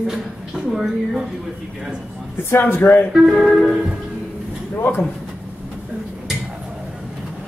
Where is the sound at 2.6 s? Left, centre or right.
Left.